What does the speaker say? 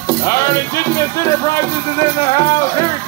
All right, Indigenous Enterprises is in the house. Here he